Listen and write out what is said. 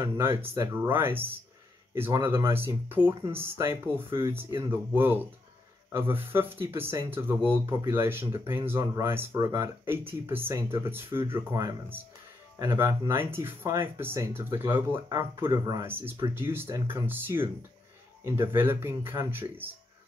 Notes that rice is one of the most important staple foods in the world. Over 50% of the world population depends on rice for about 80% of its food requirements, and about 95% of the global output of rice is produced and consumed in developing countries.